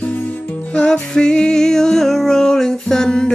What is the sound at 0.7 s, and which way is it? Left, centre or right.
Music, centre.